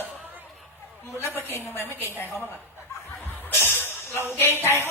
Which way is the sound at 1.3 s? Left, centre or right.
Left.